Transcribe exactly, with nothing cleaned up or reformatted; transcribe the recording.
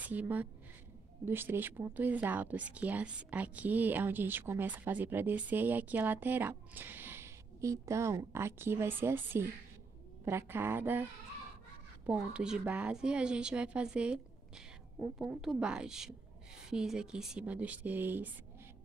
Cima dos três pontos altos, que é aqui é onde a gente começa a fazer pra descer e aqui é lateral. Então, aqui vai ser assim, pra cada ponto de base, a gente vai fazer um ponto baixo. Fiz aqui em cima dos três.